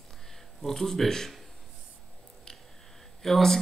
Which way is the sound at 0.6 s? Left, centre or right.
Centre.